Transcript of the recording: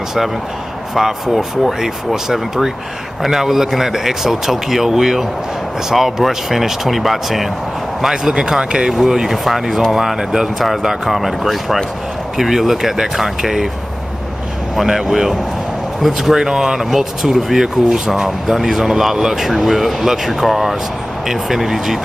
7-544-8473. Right now we're looking at the XO Tokyo wheel. It's all brush finished, 20 by 10. Nice looking concave wheel. You can find these online at dubsandtires.com at a great price. Give you a look at that concave on that wheel. Looks great on a multitude of vehicles. Done these on a lot of luxury cars, Infiniti.